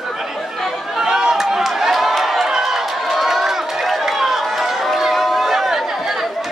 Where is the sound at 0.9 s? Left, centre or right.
Centre.